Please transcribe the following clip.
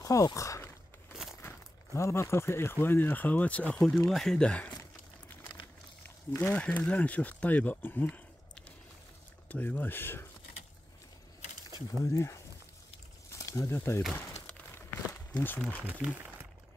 البرقوق، البرقوق يا إخواني يا أخوات، سأخذ واحدة واحدة. نشوف الطيبة، طيباش. شوف هذه طيبة. نشوف أخوتي.